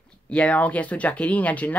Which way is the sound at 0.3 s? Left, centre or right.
Left.